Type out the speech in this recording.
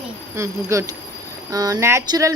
Good. Natural.